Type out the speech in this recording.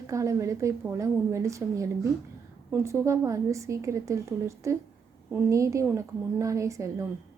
கால வெளுப்பைப்போல உன் வெளிச்சம் எழும்பி, உன் சுகவாழ்வு சீக்கிரத்தில் துளிர்த்து, உன் நீதி உனக்கு முன்னாலே செல்லும்.